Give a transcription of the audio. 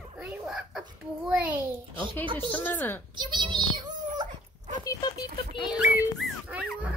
I want a boy. Okay, just a minute. Puppy, puppy, puppies. I want.